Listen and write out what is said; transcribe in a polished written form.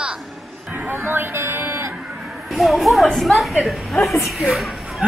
思い出。もうほぼ閉まってる原宿。